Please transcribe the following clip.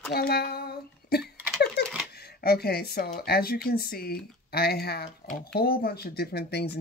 Voila! Okay, so as you can see, I have a whole bunch of different things in